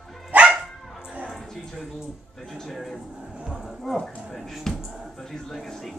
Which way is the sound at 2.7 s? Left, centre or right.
Centre.